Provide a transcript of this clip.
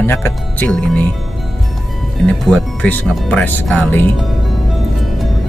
Kecil ini. Ini buat bis ngepres sekali.